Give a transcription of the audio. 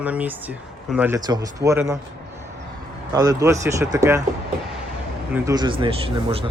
На місці, вона для цього створена. Але досі ще таке не дуже знищене, можна.